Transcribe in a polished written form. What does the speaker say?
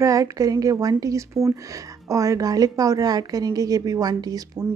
Add करेंगे 1 teaspoon और garlic powder add करेंगे ये भी 1 टीस्पून।